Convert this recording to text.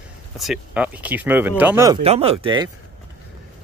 Let's see. Oh, he keeps moving. Don't move. Don't move, Dave.